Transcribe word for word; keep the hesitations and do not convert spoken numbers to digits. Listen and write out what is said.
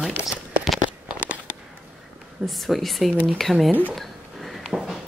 This is what you see when you come in.